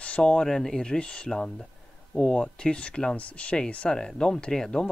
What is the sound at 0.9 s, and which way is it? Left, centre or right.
A man's voice, left.